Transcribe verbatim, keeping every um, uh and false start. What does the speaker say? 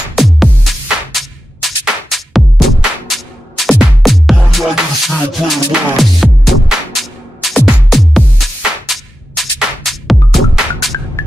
Y'all niggas still playing around.